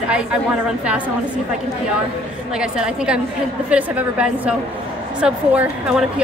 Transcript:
I want to run fast. I want to see if I can PR. Like I said, I think I'm the fittest I've ever been, so sub 4, I want to PR.